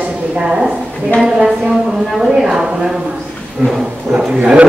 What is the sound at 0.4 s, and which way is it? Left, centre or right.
A woman's voice, centre.